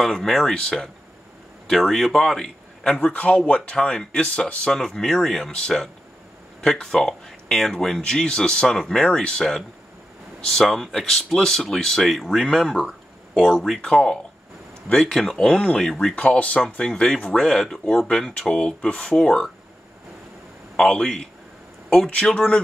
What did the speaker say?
Son of Mary said. Daryabadi, and recall what time Issa, son of Miriam, said. Pickthall, and when Jesus, son of Mary, said. Some explicitly say remember or recall. They can only recall something they've read or been told before. Ali, O children of